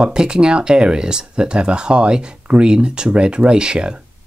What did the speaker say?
by picking out areas that have a high green to red ratio.